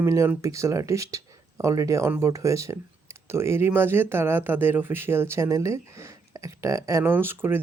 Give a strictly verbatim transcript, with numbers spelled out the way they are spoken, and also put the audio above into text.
Million pixel artist already onboard হয়েছে। তো এরই মাঝে তারা তাদের অফিসিয়াল চ্যানেলে একটা অ্যানাউন্স করে।